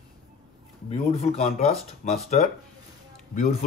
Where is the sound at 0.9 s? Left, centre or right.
Left.